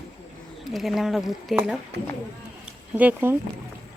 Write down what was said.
এখানে আমরা ঘুরতে এলাম। দেখুন।